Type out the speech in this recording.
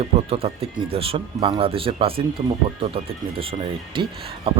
প্রত্নতাত্ত্বিক নিদর্শন, বাংলাদেশের প্রাচীনতম প্রত্নতাত্ত্বিক নিদর্শনের একটি।